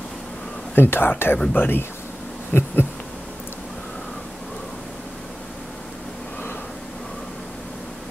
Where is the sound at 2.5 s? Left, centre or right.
Left.